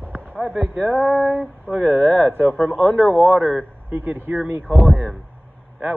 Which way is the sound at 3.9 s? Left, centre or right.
Right.